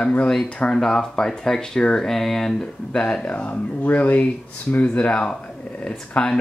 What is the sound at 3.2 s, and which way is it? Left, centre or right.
Speech, left.